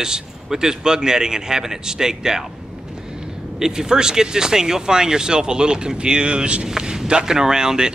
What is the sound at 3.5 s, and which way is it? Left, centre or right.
A man's voice, centre.